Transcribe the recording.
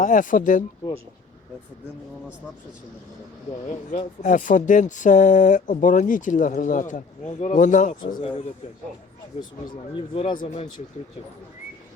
А F1? Тоже. F1 вона слабша, ніж РГД. Да, F1 це оборонительна граната. Да, вона в два рази слабша за РГД-5, щоб ви собі знали. Ні в два рази менше тротил.